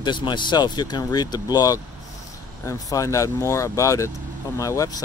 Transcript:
This myself, you can read the blog and find out more about it on my website.